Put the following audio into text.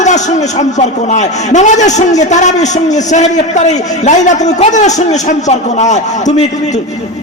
সঙ্গে সম্পর্ক নাই, নামাজের সঙ্গে, তারাবির সঙ্গে, সেহরি ইফতারি, লাইলাতুল কদরের সঙ্গে সম্পর্ক নাই। তুমি।